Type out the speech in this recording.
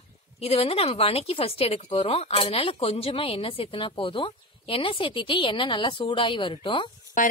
இது வந்து நம்ம வணக்கி ஃபர்ஸ்ட் எடுக்க போறோம். அதனால கொஞ்சமா எண்ணெய் சேர்த்துனா போதும். எண்ணெய் சேர்த்திட்டு எண்ணெய் நல்லா சூடாகி வரட்டும்.